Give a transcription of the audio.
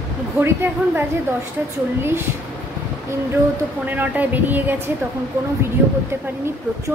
ঘড়িতে এখন বাজে 10:40। ইন্দ্র তো 8:45 বেরিয়ে গেছে, তখন কোনো ভিডিও করতে পারিনি। প্রচণ্ড।